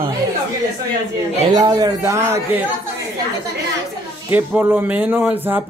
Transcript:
Es la verdad que por lo menos el sapo.